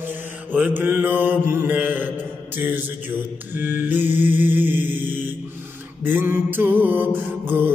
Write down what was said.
وقلوبنا تسجد لي بنتوب.